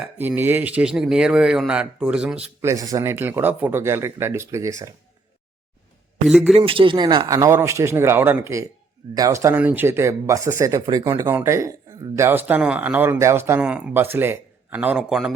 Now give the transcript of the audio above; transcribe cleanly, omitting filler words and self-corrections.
ఈ స్టేషన్కి near by ఉన్న టూరిజం ప్లేసెస్ అన్నింటిని కూడా ఫోటో గ్యాలరీ ఇక్కడ డిస్ప్లే చేశారు. పిలిగ్రిమ్ స్టేషన్ అయిన అన్నవరం స్టేషన్కి రావడానికి దేవస్థానం నుంచి అయితే బస్సెస్ అయితే ఫ్రీక్వెంట్గా ఉంటాయి. దేవస్థానం అన్నవరం దేవస్థానం బస్సులే అన్నవరం కొండ.